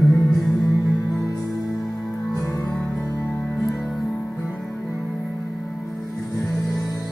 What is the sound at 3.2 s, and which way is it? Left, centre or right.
Music, left.